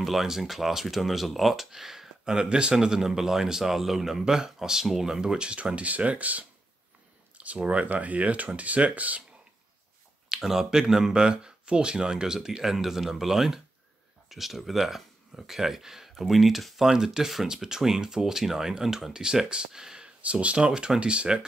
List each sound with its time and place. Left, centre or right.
0.0 s speech: centre; by 7.8 s right
7.8 s speech: right
10.4 s speech: centre
20.2 s speech: right